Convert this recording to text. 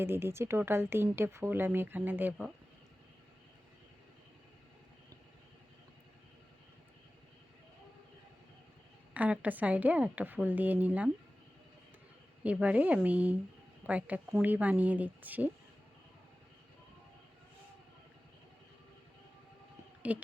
দিয়ে দিচ্ছি। টোটাল 3টে ফুল আমি এখানে দেব। আর একটা সাইডে আর একটা ফুল দিয়ে নিলাম। এবারে আমি কয়েকটা কুঁড়ি বানিয়ে দিচ্ছি। এই।